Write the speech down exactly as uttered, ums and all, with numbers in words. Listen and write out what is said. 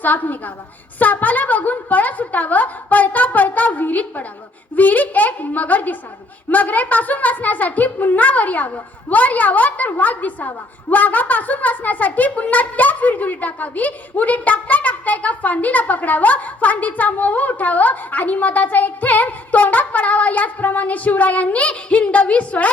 साप निघावा. सापाला बघून पळत सुटावं, पळता पळता विहिरीत पडावं. विहिरीत एक मगर दिसावी. मगरेपासून वाचण्यासाठी पुन्हा वर यावं. वर यावं तर वाघ दिसावा. वाघापासून वाचण्यासाठी पुन्हा त्याच विहिरीत उडी टाकावी. उडी टाकता टाकता एका फांदीला पकडावं, फांदीचा मोह उठावं आणि मधाचा एक थेंब तोंडात पडावा. याचप्रमाणे शिवरायांनी हिंदवी स्वराज्य.